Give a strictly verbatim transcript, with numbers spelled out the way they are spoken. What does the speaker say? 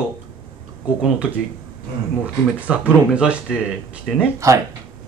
高校の時も含めてさ、プロを目指してきてね。はい。